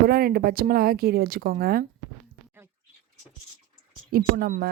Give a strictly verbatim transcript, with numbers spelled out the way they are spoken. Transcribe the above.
அப்புறம் ரெண்டு பச்சை மிளகா கீறி வச்சுக்கோங்க. இப்போ நம்ம.